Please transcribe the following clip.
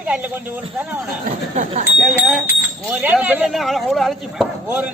கையில கொண்டு விடுதானே அவனை. ஏன்? ஒரே என் பிள்ளை என்ன அவ்வளவு அலட்சியமா? ஒரு.